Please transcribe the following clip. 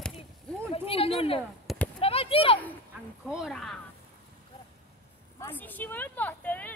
Un tunnel. Tiro! Ancora! Ma si scivola un botto,